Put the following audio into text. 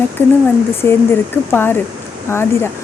எனக்குன்னு வந்து சேர்ந்திருக்கு பாரு. ஆதிரா.